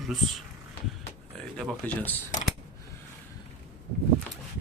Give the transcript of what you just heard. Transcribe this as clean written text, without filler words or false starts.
Öyle bakacağız.